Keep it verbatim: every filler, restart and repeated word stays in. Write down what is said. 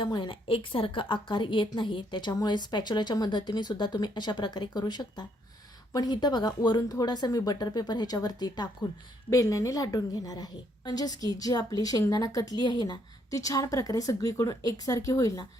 त्यामुळे ना एकसारखा आकार येत नाही, त्याच्यामुळे स्पॅच्युलाच्या मदतीने सुद्धा तुम्ही अशा प्रकारे करू शकता. पण इथं बघा, वरून थोडासा मी बटर पेपर ह्याच्यावरती टाकून बेलण्याने लाटून घेणार आहे. म्हणजेच की जी आपली शेंगदाणा कतली आहे ना, ती छान प्रकारे सगळीकडून एकसारखी होईल ना.